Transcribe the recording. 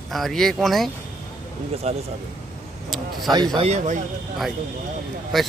और ये कौन है? उनके साले साहब है। भाई भाई है भाई। भाई।